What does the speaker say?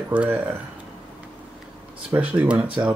Rare, especially when it's our